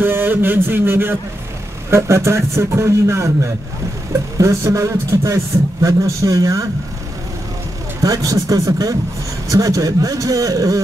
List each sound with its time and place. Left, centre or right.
0.0 s speech: right
4.4 s a man's voice: right
8.0 s a man's voice: right